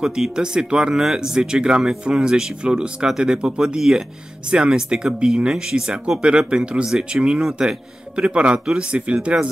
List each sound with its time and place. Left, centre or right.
0.0 s speech: centre
3.1 s speech: centre